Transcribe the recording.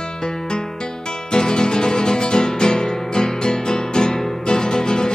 (no speech)